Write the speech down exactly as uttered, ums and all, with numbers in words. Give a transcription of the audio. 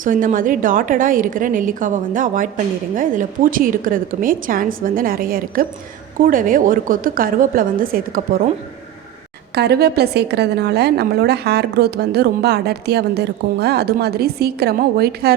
So இந்த மாதிரி டாட்டடாக இருக்கிற நெல்லிக்காவை வந்து அவாய்ட் பண்ணிடுங்க. இதில் பூச்சி இருக்கிறதுக்குமே சான்ஸ் வந்து நிறைய இருக்குது. கூடவே ஒரு கொத்து கருவேப்பிலை வந்து சேர்த்துக்க போகிறோம். கருவேப்பிலை சேர்க்குறதுனால நம்மளோட ஹேர் க்ரோத் வந்து ரொம்ப அடர்த்தியாக வந்து இருக்குங்க. அது மாதிரி சீக்கிரமாக ஒயிட் ஹேர்.